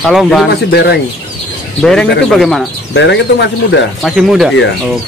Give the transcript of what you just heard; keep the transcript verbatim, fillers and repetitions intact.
Kalau Ini masih bereng. Bereng itu bagaimana? Bereng itu masih muda. Masih muda? Iya. Oke.